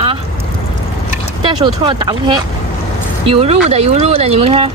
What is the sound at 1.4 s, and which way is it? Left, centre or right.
Speech, centre.